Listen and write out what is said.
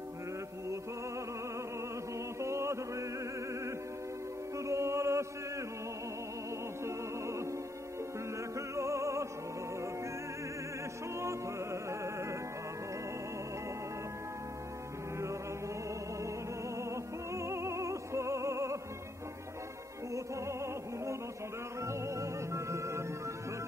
Et tout à l'heure j'entendrai dans le silence les cloches qui chantaient avant sur mon enfance, au temps où nous dansions des rondes.